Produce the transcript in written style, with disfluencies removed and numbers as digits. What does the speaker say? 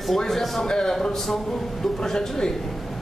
Depois é a produção do projeto de lei.